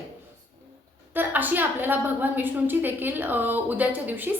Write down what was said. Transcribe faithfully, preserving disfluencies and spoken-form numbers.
तर अशी आपल्याला भगवान विष्णूंची देखील उद्याच्या दिवशी.